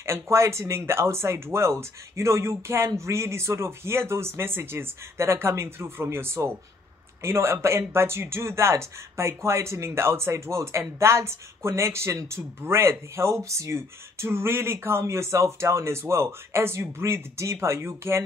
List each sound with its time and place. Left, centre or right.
0.0 s speech: right